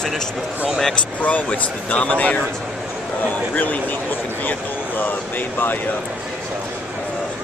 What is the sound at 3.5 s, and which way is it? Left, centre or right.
Speech, left.